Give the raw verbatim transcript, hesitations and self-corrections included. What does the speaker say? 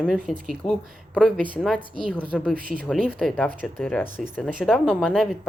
Мюнхенський клуб провів вісімнадцять ігор, забив шість голів та віддав чотири асисти. Нещодавно Мане.